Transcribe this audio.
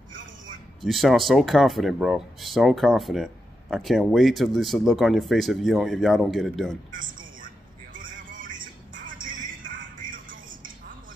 You sound so confident, bro. So confident. I can't wait to listen look on your face if y'all don't get it done.